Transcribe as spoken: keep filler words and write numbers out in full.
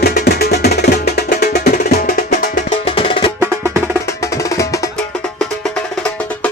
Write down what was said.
(no speech)